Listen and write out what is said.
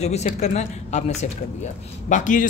जो भी सेट करना है आपने सेट कर दिया। बाकी ये जो